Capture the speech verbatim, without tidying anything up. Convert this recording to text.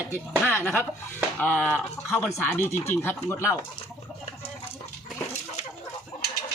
เจ็ดห้านะครับอ่าเข้าพรรษาดีจริง ๆ ครับงดเหล้า